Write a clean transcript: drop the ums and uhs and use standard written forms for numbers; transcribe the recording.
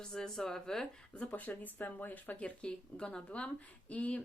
Z Zoewy, za pośrednictwem mojej szwagierki go nabyłam i